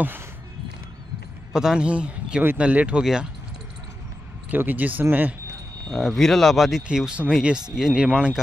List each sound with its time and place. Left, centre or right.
1.5 s speech: centre
3.0 s speech: centre
4.5 s speech: right
5.9 s speech: centre